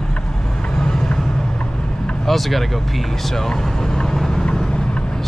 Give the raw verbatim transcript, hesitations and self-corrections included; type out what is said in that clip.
I also gotta go pee, so.